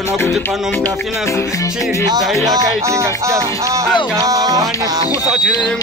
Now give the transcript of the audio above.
Kuti pano mukafinasi chiridzai yakaitika sichasi anga mawani musaterere.